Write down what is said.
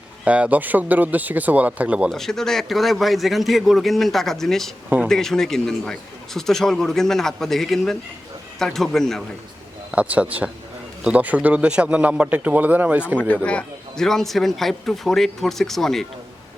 দর্শকদের উদ্দেশ্যে কিছু বলার থাকলে বলেন। সে তো একটা কথাই ভাই, যেখান থেকে গরু কিনবেন টাকার জিনিস দেখে শুনে কিনবেন ভাই, সুস্থ সবল গরু কিনবেন, হাত পা দেখে কিনবেন, তাহলে ঠকবেন না ভাই। আচ্ছা আচ্ছা, তো দর্শকদের উদ্দেশ্যে আপনার নাম্বারটা একটু বলে দেন, আমরা স্ক্রিনে দিয়ে দেবো। 01752484618।